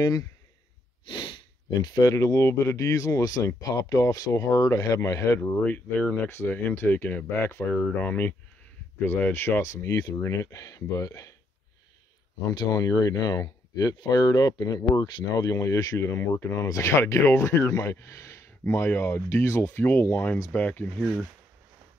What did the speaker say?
In and fed it a little bit of diesel. This thing popped off so hard I had my head right there next to the intake and it backfired on me because I had shot some ether in it. But I'm telling you right now, it fired up and it works. Now the only issue that I'm working on is I got to get over here to my diesel fuel lines back in here.